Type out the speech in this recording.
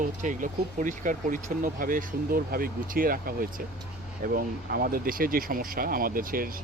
হচ্ছে এগুলো খুব পরিষ্কার পরিচ্ছন্নভাবে সুন্দরভাবে গুছিয়ে রাখা হয়েছে এবং আমাদের দেশের যে সমস্যা, আমাদের দেশের।